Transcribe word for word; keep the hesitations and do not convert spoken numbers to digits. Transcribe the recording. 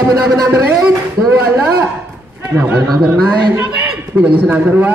Number number eight. Wala. Now, number nine. Binigay sa number one.